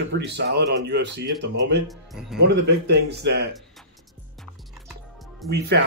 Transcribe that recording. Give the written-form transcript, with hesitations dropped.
Are pretty solid on UFC at the moment. One of the big things that we found.